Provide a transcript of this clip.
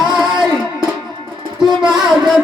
तू माझ्या.